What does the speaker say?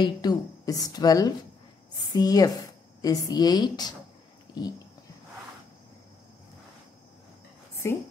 2 is 12, CF is 8. See,